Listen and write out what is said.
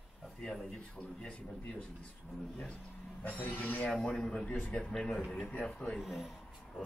Αυτή η αλλαγή ψυχολογίας, η βελτίωση της ψυχολογίας, να φέρει και μια μόνιμη βελτίωση στην καθημερινότητα, γιατί αυτό είναι.